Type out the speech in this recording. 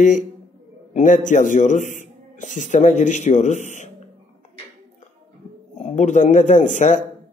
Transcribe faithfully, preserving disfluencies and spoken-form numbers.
Net yazıyoruz. Sisteme giriş diyoruz. Burada nedense.